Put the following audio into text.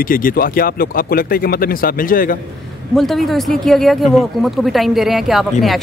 किया गया, तो क्या आप लोग, आपको लगता है कि मतलब इंसाफ मिल जाएगा? मुलतवी तो इसलिए किया गया कि वो हुकूमत को भी टाइम दे रहे हैं कि आप अपने।